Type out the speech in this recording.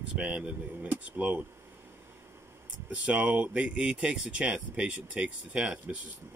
Expand and explode. So he takes the chance. The patient takes the chance. Mrs.